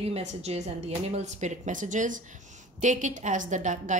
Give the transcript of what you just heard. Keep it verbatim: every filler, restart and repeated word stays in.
Messages and the animal spirit messages. Take it as the guidance.